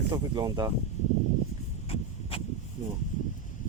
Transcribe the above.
To wygląda. No.